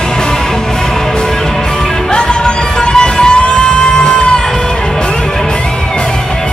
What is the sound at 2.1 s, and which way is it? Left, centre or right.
Music, left.